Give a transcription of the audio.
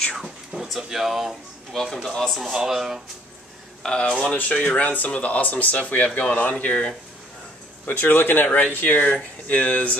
What's up, y'all? Welcome to Awesome Hollow. I want to show you around some of the awesome stuff we have going on here. What you're looking at right here is